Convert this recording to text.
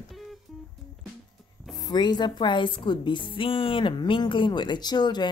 Fraser-Pryce could be seen mingling with the children.